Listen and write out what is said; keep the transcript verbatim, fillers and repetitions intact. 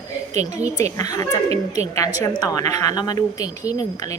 เก่งที่ เจ็ด นะคะ จะเป็นเก่งการเชื่อมต่อนะคะ เรามาดูเก่งที่ หนึ่ง กันเลย